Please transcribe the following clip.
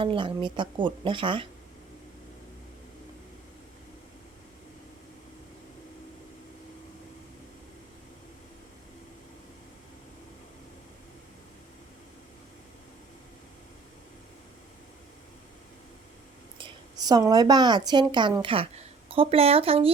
านหลังมีตะกรุดนะคะ 200 บาทเช่นกันค่ะ ครบแล้วทั้ง